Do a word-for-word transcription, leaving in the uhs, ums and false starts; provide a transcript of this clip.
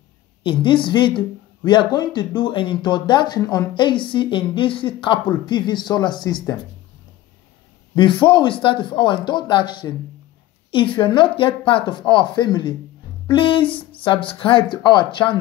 In this video, we are going to do an introduction on A C and D C coupled P V solar system. Before we start with our introduction, if you are not yet part of our family, please subscribe to our channel.